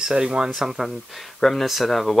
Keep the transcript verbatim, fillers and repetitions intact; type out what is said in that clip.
Said he wanted something reminiscent of a